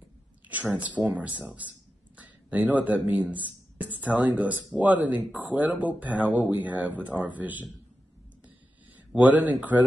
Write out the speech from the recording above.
transform ourselves. Now, you know what that means? It's telling us what an incredible power we have with our vision. What an incredible